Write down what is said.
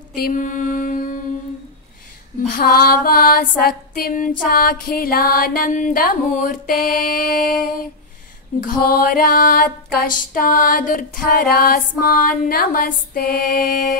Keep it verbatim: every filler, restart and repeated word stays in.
भावासक्तिं चाखिलानन्दमूर्ते घोरात् कष्टादुद्धरास्मान्नमस्ते।